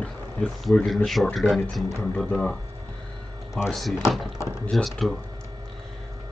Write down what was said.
If we didn't shorted anything under the IC, just to.